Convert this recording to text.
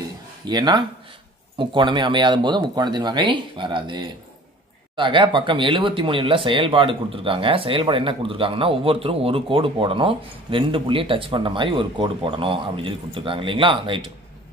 ஏன்னா முக்கோணமே அமையாத போது முக்கோணத்தின் வகை வராது. பக்கம் 73 உள்ள செயல்பாடு கொடுத்துருக்காங்க. செயல்பாடு என்ன கொடுத்துருக்காங்கன்னா, ஒவ்வொருத்தரும் ஒரு கோடு போடணும், ரெண்டு புள்ளியை டச் பண்ற மாதிரி ஒரு கோடு போடணும் அப்படின்னு சொல்லி கொடுத்துருக்காங்க இல்லைங்களா? ரைட்.